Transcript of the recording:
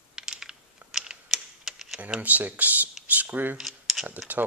An M6 screw at the top.